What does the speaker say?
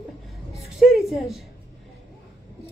سكتي ريتاج.